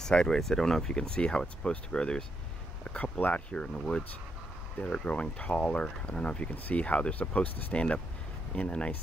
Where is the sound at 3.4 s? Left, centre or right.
Centre.